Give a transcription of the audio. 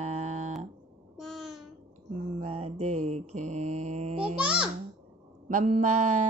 मम्मा देखें। मम्मा।